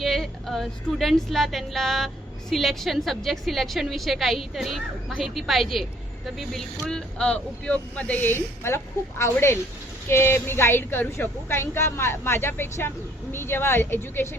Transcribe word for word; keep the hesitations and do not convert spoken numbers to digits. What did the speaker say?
स्टुडंट्सला त्यांना selection, subject सिलेक्शनविषयी काहीतरी माहिती पाहिजे तर मी बिलकुल अ, उपयोगमध्ये येईल. मला खूप आवडेल की मी गाईड करू शकू, कारण का मा माझ्यापेक्षा मी जेव्हा एज्युकेशन.